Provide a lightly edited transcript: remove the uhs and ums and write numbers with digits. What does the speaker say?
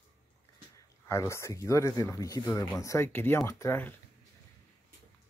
A los seguidores de los bichitos del bonsai quería mostrar.